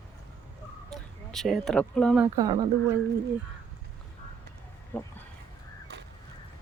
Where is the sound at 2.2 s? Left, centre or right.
Centre.